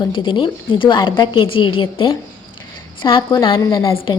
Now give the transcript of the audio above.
ಇದು ಅರ್ಧ ಕೆಜಿ ಹಿಡಿಯುತ್ತೆ, ಸಾಕು. ನಾನು ನನ್ನ ಹಸ್ಬೆಂಡ್.